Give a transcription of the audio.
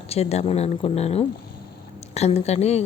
చేద్దామని అనుకున్నాను. అందుకని.